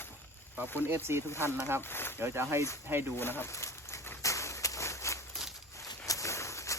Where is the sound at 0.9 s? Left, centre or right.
Right.